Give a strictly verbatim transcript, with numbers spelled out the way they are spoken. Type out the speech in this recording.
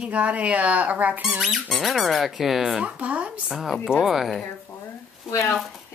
He got a, uh, a raccoon. And a raccoon. Is that Bubs? Oh boy. Well.